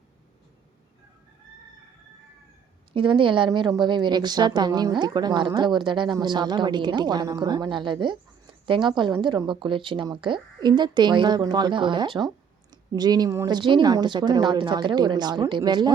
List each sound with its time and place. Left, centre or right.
2.9 s a woman's voice: centre